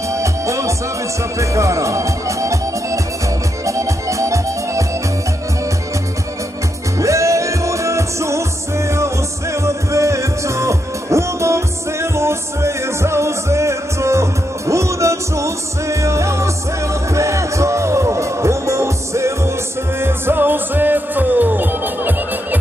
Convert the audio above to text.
Od Savića pekara. Ej, udaću se ja u selo peto, u mom selu sve je zauzeto. Udaću se ja u selo peto, u mom selu sve je zauzeto.